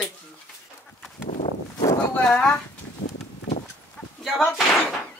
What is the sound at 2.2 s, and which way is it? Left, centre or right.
Speech, centre.